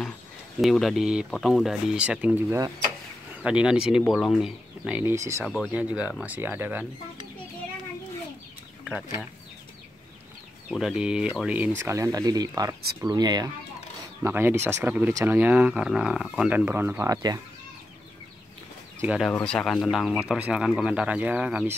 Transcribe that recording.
Ini udah dipotong, udah di setting juga. Tadi kan di sini bolong nih. Nah, ini sisa bautnya juga masih ada kan. Dratnya udah dioliin sekalian tadi di part sebelumnya ya. Makanya di subscribe juga di channelnya karena konten bermanfaat ya. Jika ada kerusakan tentang motor silahkan komentar aja, kami.